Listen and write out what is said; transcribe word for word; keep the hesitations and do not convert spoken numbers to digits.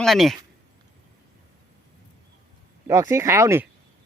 อันนี้ ดอกสีขาวนี่